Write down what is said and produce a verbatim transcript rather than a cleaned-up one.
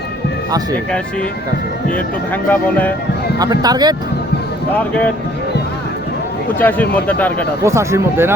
আশি। একাশি, একাশি। একটু ভাঙবা বলে। আপনার টার্গেট? টার্গেট পঁচাশির মধ্যে টার্গেট আছে। পঁচাশির মধ্যে না?